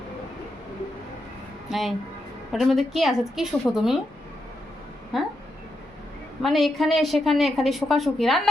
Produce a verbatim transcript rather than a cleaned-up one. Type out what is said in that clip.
এই ওটার মধ্যে কি আছে? কি শুকো তুমি? হ্যাঁ, মানে এখানে সেখানে খালি শোকাশুকি রান্না।